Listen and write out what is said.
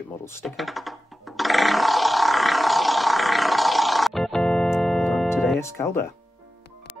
Model sticker. Well done today, Escalda.